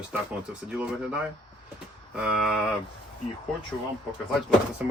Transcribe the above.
Ось так воно це все діло виглядає. І хочу вам показати, власне, саме.